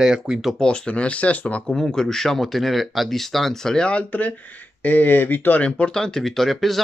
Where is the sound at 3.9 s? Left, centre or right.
Left.